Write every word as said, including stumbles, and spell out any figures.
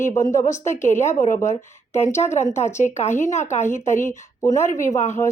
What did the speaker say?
बंदोबस्त केल्याबरोबर त्यांच्या ग्रंथाचे काही ना काही तरी पुनर्विवाह.